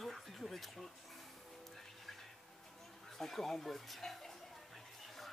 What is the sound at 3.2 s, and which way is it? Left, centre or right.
Speech, centre.